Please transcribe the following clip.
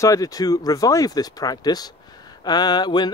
Decided to revive this practice when